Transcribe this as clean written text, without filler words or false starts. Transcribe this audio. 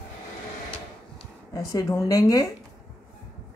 ऐसे ढूंढेंगे।